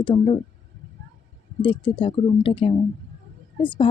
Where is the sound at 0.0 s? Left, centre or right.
Centre.